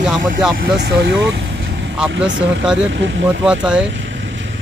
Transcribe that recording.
यामध्ये आपलं सहयोग, आपलं सहकार्य खूप महत्त्वाचं आहे.